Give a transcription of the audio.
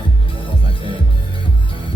Dans sa.